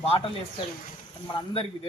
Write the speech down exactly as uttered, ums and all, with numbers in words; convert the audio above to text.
బాటలు వేస్తుంది అని మనందరికీ.